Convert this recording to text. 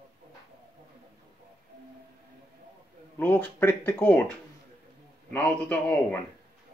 Looks pretty good. Now to the oven.